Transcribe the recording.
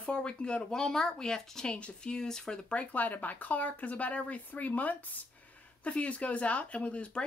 Before we can go to Walmart, we have to change the fuse for the brake light of my car because about every 3 months the fuse goes out and we lose brake.